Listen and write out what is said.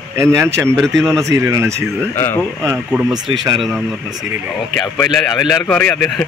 ഞാൻ ചെമ്പരത്തി എന്ന് പറഞ്ഞ സീരിയലാണ് ചെയ്തത്. ഇപ്പോൾ കുടുംബശ്രീ ശാരദ എന്ന് പറഞ്ഞ സീരിയൽ. ഓക്കെ, അപ്പൊ അതെല്ലാവർക്കും അറിയാം.